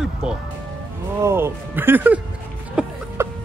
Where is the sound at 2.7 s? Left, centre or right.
Centre.